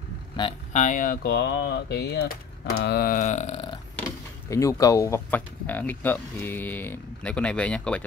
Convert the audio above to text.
Đấy, ai có cái nhu cầu vọc vạch nghịch ngợm thì lấy con này về nha, có 7.